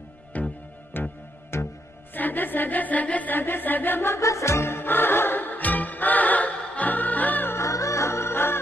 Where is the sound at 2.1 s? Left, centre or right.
Left.